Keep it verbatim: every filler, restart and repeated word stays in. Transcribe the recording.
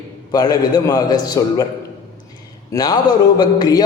பலவிதமாக சொல்வர். நாமரூப கிரியா.